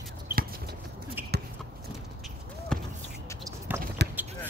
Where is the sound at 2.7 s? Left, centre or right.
Centre.